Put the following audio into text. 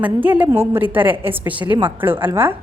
ಮಂದಿ ಎಲ್ಲ ಮೂಗು ಮುರಿತಾರೆ, ಎಸ್ಪೆಷಲಿ ಮಕ್ಕಳು ಅಲ್ವಾ?